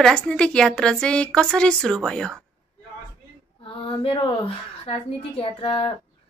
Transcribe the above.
राजनीतिक यात्रा चाहिँ कसरी सुरु भयो? मेरो राजनीतिक यात्रा।